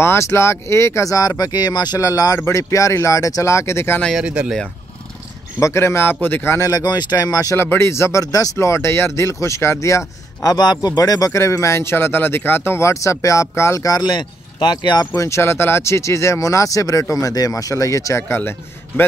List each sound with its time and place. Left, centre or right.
0.0 s speech: left
1.4 s speech: left
2.4 s speech: left
4.2 s speech: centre
5.6 s speech: left
6.6 s speech: left
7.5 s speech: left
11.3 s speech: left
15.1 s speech: left
17.1 s speech: left
18.3 s speech: left